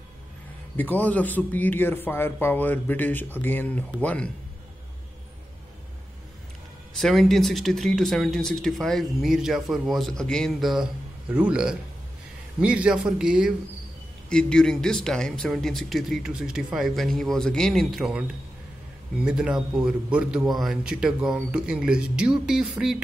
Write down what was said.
Because of superior firepower, British again won. 1763 to 1765, Mir Jafar was again the ruler. Mir Jafar gave it during this time, 1763 to 65, when he was again enthroned, Midnapur, Burdwan, Chittagong to English duty-free.